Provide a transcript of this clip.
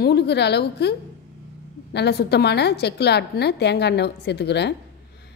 மூழ்கிற அளவுக்கு நல்லா சுத்தமான செக்கில் ஆட்டின தேங்காய் எண்ணெய் சேர்த்துக்கிறேன்.